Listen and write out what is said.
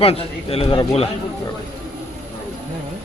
त्याला जरा बोला.